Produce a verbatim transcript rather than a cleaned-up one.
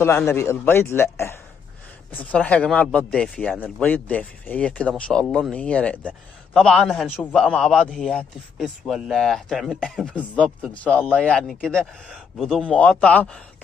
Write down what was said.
صلى على النبي. البيض لا، بس بصراحة يا جماعة البيض دافي، يعني البيض دافي، فهي كده ما شاء الله ان هي راقده. طبعا هنشوف بقى مع بعض هي هتفقس ولا هتعمل إيه بالظبط ان شاء الله، يعني كده بدون مقاطعه.